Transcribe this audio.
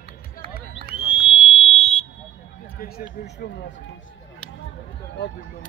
Gençler görüşüyor mu lazım? Al.